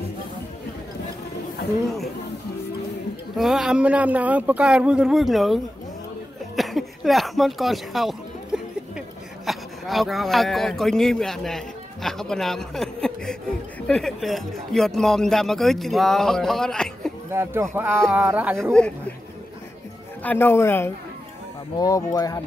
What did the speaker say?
Ăn ma năm nau, pơka rvưng rvưng nơ. Lah mân kon sau. Ao koi ngim a nê. Ao pa năm. Yot mom đa ma kơ chih. Nê, tuh kơ ao ranh rup. A nô nơ. Mô bu ai hăn.